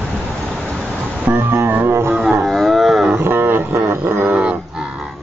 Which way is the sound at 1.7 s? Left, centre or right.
Right.